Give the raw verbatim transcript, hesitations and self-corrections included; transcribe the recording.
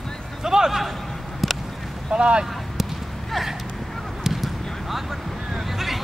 Zobacz! Palaj!